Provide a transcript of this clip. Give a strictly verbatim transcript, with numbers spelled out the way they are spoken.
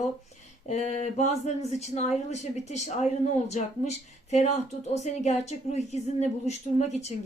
Ee, bazılarınız için ayrılış ve bitiş ayrını olacakmış. Ferah tut, o seni gerçek ruh ikizinle buluşturmak için.